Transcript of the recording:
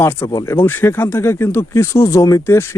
এবং সেখান থেকে কিন্তু কিছু জমিতে।